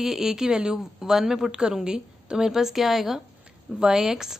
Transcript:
ये ए की वैल्यू 1 में पुट करूँगी तो मेरे पास क्या आएगा, yx।